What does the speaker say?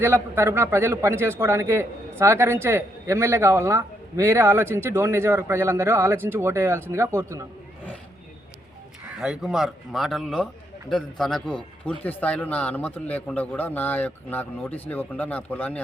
ప్రజల తరపున ప్రజలు పని చేసుకోవడానికి సహకరించే ఎమ్మెల్యే కావాలన్నా మీరే ఆలోచించి డోన్ నియోజకవర్గ ప్రజలందరూ ఆలోచించి ఓటేయాల్సిందిగా కోరుతున్నాను. రవికుమార్ మాటల్లో అంటే తనకు పూర్తి స్థాయిలో నా అనుమతులు లేకుండా కూడా నాకు నోటీసులు ఇవ్వకుండా నా పొలాన్ని.